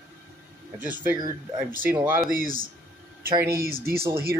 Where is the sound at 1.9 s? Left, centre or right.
Centre.